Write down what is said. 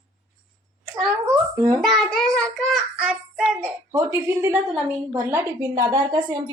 सांगू? हं? दादा सारखा आता दे. हो, टिफिन दिला तुला मी, भरला टिफिन. दादा का सेम.